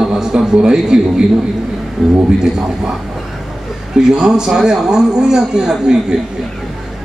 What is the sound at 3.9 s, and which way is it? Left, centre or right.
A man's voice, centre.